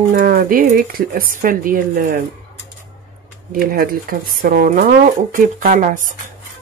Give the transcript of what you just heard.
Direct الأسفل ديال هاد الكاسرونه وكيبقى لاصق.